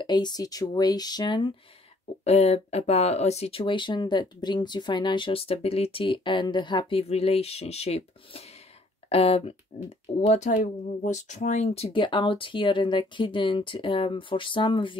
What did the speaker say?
A situation about a situation that brings you financial stability and a happy relationship. What I was trying to get out here and I couldn't, for some of